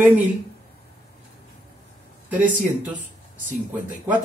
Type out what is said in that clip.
9354.